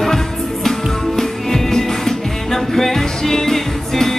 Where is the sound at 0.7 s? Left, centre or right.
Centre.